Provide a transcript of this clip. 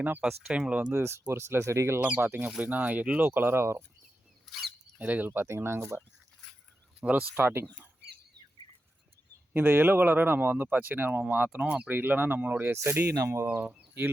First டைமில் வந்து ஒரு சில செடிகள்லாம் பார்த்திங்க அப்படின்னா எல்லோ கலராக வரும். இலைகள் பார்த்திங்கன்னா அங்கே பாருங்க, முதல் ஸ்டார்டிங் இந்த எல்லோ கலரை நம்ம வந்து பச்சை நிறமாக மாற்றணும். அப்படி இல்லைன்னா நம்மளுடைய செடி நம்ம ஈல்டு.